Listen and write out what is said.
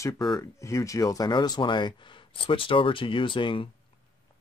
Super huge yields. I noticed when I switched over to using